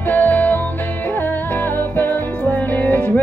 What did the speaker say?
Only happens when it's